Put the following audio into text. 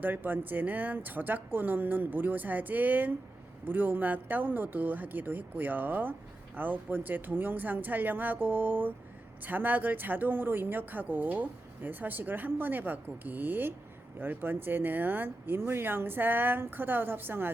여덟 번째는 저작권 없는 무료 사진, 무료 음악 다운로드 하기도 했고요. 아홉 번째 동영상 촬영하고 자막을 자동으로 입력하고 서식을 한 번에 바꾸기. 열 번째는 인물 영상 컷아웃 합성하기.